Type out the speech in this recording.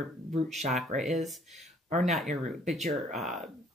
Root chakra is, or not your root, but your